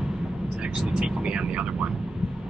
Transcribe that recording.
It's actually taking me on the other one.